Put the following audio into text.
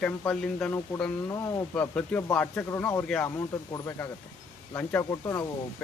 ಟೆಂಪಲ್ಲಿಂದನೂ ಕೂಡ ಪ್ರತಿಯೊಬ್ಬ ಅರ್ಚಕರು ಅವ್ರಿಗೆ ಅಮೌಂಟನ್ನು ಕೊಡಬೇಕಾಗತ್ತೆ. ಲಂಚ ಕೊಟ್ಟು ನಾವು.